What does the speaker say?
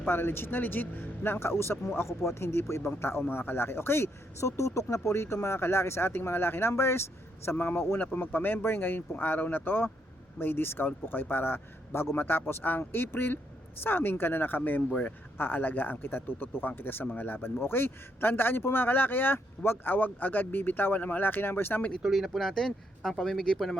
Para legit na legit na ang kausap mo ako po at hindi po ibang tao, mga kalaki. Okay, so tutok na po rito, mga kalaki, sa ating mga lucky numbers. Sa mga mauna po magpa-member ngayon pong araw na to, may discount po kayo para bago matapos ang April, sa amin ka na naka-member, aalagaan kita, tututukan kita sa mga laban mo. Okay? Tandaan niyo po, mga kalaki ha, wag agad bibitawan ang mga lucky numbers namin. Ituloy na po natin ang pamimigay po ng